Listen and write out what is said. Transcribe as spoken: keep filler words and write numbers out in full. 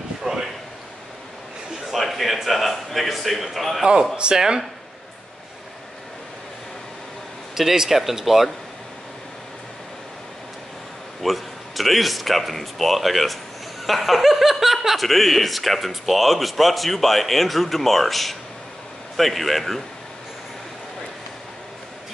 Detroit. So I can't uh, make a statement on that. Oh, Sam? Today's Captain's Blog. With today's Captain's Blog, I guess. Today's Captain's Blog was brought to you by Andrew DeMarsh. Thank you, Andrew.